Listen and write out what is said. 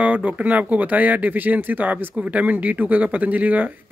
Doctor ने आपको बताया डेफिशिएंसी, तो आप इसको विटामिन D2 का पतंजलि का।